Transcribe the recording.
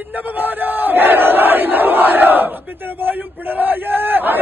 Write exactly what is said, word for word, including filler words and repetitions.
അപമാനം. ആഭ്യന്തരമായും പിണറായി.